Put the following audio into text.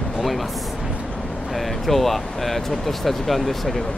思います。今日は、ちょっとした時間でしたけど。